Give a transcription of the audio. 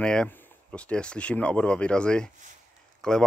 Prostě slyším na oba dva výrazy. Kleva.